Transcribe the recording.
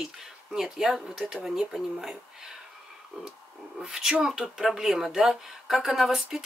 Нет, я вот этого не понимаю. В чем тут проблема, да? Как она воспитывает?